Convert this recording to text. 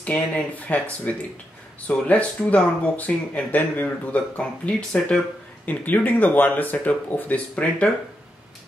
Scan and fax with it. So let's do the unboxing and then we will do the complete setup, including the wireless setup of this printer.